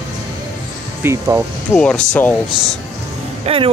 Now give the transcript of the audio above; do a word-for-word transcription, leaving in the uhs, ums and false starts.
People, poor souls. Anyway.